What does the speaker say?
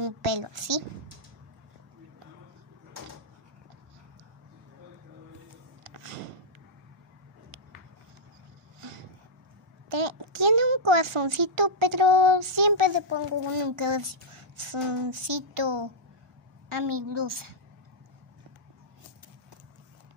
Un pelo así. Tiene un corazoncito, pero siempre le pongo un corazoncito a mi blusa.